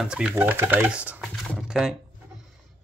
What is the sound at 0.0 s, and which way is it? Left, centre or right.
Speech, centre.